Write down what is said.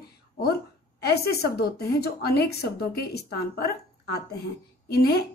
और ऐसे शब्द होते हैं जो अनेक शब्दों के स्थान पर आते हैं, इन्हें।